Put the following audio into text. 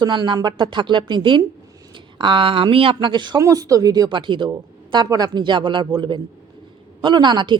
নাম্বারটা থাকলে আপনি দিন, আমি আপনাকে সমস্ত ভিডিও পাঠিয়ে দেবো, তারপর আপনি যা বলার বলবেন। বলো না না ঠিক।